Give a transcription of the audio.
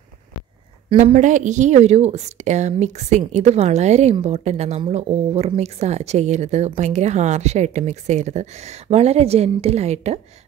നമ്മുടെ ഈ ഒരു മിക്സിങ് ഇത് വളരെ ഇമ്പോർട്ടന്റാണ്. നമ്മൾ ഓവർ മിക്സ് ചെയ്യരുത്, ഭയങ്കര ഹാർഷായിട്ട് മിക്സ് ചെയ്യരുത്, വളരെ ജെന്റിലായിട്ട്.